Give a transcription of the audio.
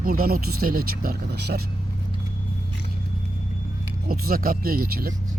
Buradan 30 TL çıktı arkadaşlar. 30'a katlıya geçelim.